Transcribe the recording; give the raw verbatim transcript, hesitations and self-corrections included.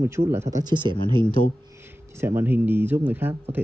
Một chút là thao tác chia sẻ màn hình thôi. Chia sẻ màn hình thì giúp người khác có thể.